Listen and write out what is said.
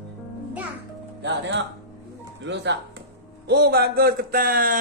Dah. Dah tengok. Lurus tak? Oh, bagus ketat.